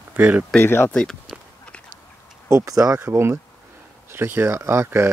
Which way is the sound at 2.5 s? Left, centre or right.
Right.